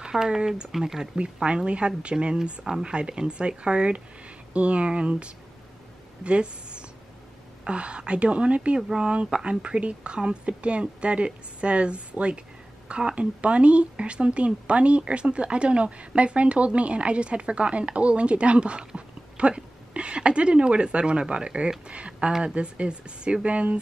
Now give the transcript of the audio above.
Cards. Oh my god, we finally have Jimin's Hybe Insight card, and this, I don't want to be wrong, but I'm pretty confident that it says like cotton bunny or something, bunny or something. I don't know. My friend told me and I just had forgotten. I will link it down below, but I didn't know what it said when I bought it, right? This is Soobin's.